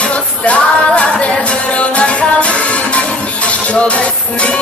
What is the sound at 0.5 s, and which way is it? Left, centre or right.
Music, left.